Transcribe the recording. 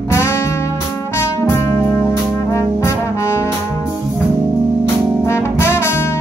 (no speech)